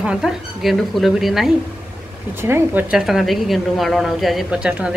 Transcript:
ହୁଅନ୍ତା। ଗେଣ୍ଡୁ ଫୁଲ ବି ଟିକେ ନାହିଁ, କିଛି ନାହିଁ। 50 ଟଙ୍କା ଦେଇକି ଗେଣ୍ଡୁ ମାଳ ଅଣାଉଛି ଆଜି 50 ଟଙ୍କା।